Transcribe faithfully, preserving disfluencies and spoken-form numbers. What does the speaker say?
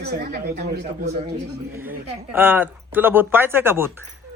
अं, तुला भूत पाहायचंय का भूत?